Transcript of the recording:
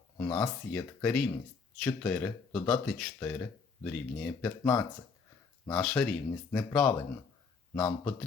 У нас є така рівність. 4 додати 4 дорівнює 15. Наша рівність неправильна. Нам потрібно.